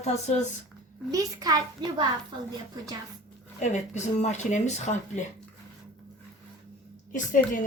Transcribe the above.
Hatasız. Biz kalpli waffle yapacağız. Evet, bizim makinemiz kalpli. İstediğiniz.